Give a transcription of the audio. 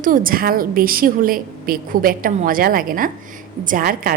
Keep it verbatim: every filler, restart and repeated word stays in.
তো ঝাল বেশি হলে খুব একটা মজা লাগে না, যার কারণে।